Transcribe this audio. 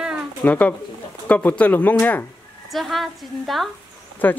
No koj puas txawj lus Hmoob thiab? Txawj.